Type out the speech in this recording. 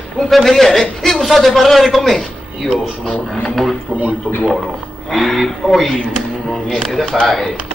Un cameriere? E usate parlare con me? Io sono molto molto buono e poi non ho niente da fare.